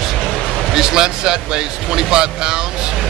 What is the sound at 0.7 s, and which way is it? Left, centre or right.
Speech, centre.